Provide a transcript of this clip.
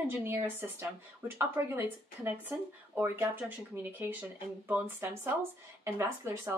Engineer a system which upregulates connexin or gap junction communication in bone stem cells and vascular cells.